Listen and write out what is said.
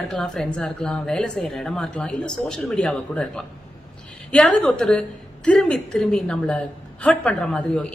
இருக்கலாம், ஃப்ரெண்ட்ஸா இருக்கலாம், வேலை செய்யற இடமா இருக்கலாம், இல்ல சோஷியல் மீடியாவா கூட இருக்கலாம். யாராவது ஒருத்தர் திரும்பி திரும்பி நம்மள ஹர்ட் பண்ற மாதிரியோ.